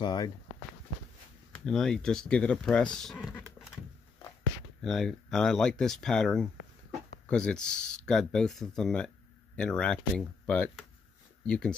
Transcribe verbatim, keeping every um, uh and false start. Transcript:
Side, and I just give it a press, and I, and I like this pattern because it's got both of them interacting, but you can